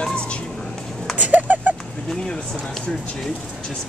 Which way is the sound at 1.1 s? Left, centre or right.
Right.